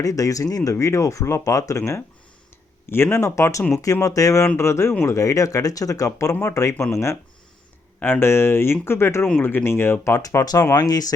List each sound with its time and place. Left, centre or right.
0.0 s speech: left
2.9 s speech: left
6.1 s speech: left
7.9 s speech: left
10.2 s speech: left